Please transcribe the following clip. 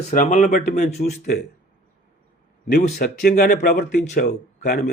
శ్రమలను బట్టి మేము చూస్తే నీవు సత్యంగానే ప్రవర్తించావు, కానీ.